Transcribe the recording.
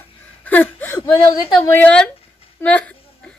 Manakita mo yun? Ma.